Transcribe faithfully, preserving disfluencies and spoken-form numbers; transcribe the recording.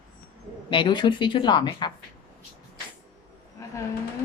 ไหนดูชุดซิชุดหล่อไหมครับ